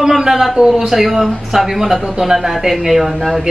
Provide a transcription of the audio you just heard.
Ma'am, na naturo sa'yo, sabi mo natutunan natin ngayon na.